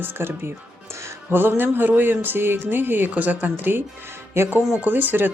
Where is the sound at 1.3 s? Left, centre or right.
Right.